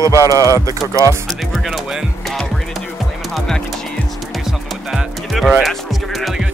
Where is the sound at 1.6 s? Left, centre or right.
Centre.